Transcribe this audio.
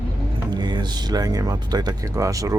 Nie jest źle, nie ma tutaj takiego aż ruchu.